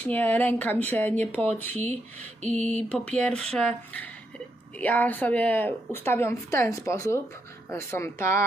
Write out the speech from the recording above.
Ręka mi się nie poci i po pierwsze ja sobie ustawiam w ten sposób, są tak.